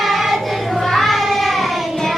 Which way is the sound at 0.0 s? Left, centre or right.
Centre.